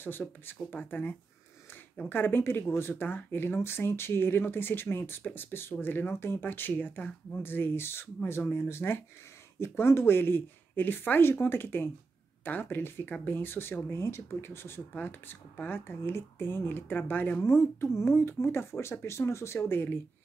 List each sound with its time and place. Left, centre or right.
0.0 s speech: left
16.0 s speech: left
17.4 s speech: left